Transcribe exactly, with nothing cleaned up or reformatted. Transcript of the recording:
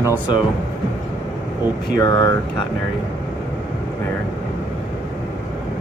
And also old P R R catenary there.